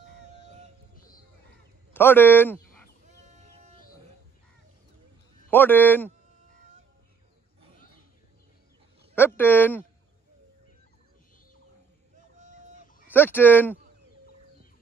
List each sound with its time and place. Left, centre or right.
2.0 s speech: centre
5.5 s speech: centre
9.4 s speech: centre
12.4 s fowl: right
13.1 s speech: centre